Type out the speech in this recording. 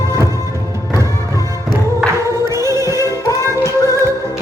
우리 대한민국.